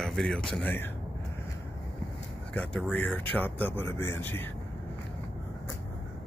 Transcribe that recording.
Video tonight. Got the rear chopped up of the Banshee.